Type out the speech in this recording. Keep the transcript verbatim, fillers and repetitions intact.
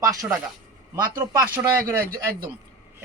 পাঁচশো টাকা, মাত্র পাঁচশো টাকা করে একদম।